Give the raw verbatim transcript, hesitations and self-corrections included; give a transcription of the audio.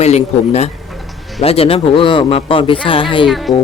ไม่เล็งผมนะ หลังจากนั้นผมก็มาป้อนพิซซ่าให้โก